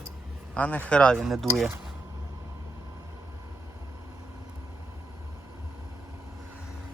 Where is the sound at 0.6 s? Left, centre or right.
Left.